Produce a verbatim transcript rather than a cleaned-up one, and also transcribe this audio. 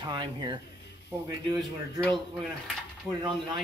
Time here. What we're gonna do is we're gonna drill, we're gonna put it on the nine.